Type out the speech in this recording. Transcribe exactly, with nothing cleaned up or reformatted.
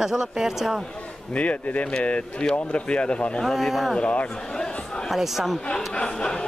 Dat is wel een paard, ja. Nee, dit heeft met twee andere paarden van ons, dat die van de dragen. Allee, Sam.